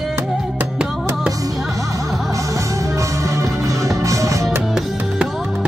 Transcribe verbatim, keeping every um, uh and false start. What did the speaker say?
(no speech)